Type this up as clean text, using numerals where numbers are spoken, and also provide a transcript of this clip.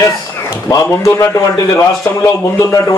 మా ముందున్నటువంటిది రాష్ట్రంలో ముందున్నటువంటి.